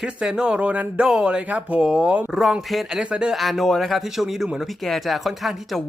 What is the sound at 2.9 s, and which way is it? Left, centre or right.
Speech, right.